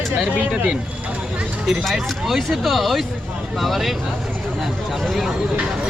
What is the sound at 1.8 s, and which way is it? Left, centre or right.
Speech, centre.